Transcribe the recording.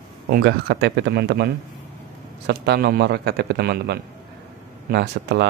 Unggah KTP teman-teman serta nomor KTP teman-teman. Nah, setelah